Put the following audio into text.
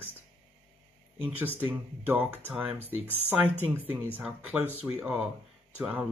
Interesting, dark times. The exciting thing is how close we are to our